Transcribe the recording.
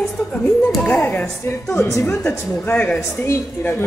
とかみんながガヤガヤしてると、自分たちもガヤガヤしていいってなんか。